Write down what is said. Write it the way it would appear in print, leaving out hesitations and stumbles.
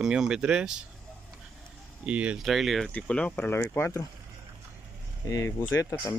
Camión B3 y el tráiler articulado para la B4. Buseta también.